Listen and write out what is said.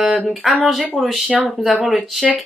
Donc à manger pour le chien, donc nous avons le Check.